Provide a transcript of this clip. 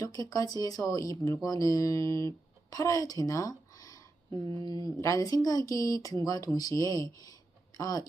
이렇게까지 해서 이 물건을 팔아야 되나? 라는 생각이 듦과 동시에 아,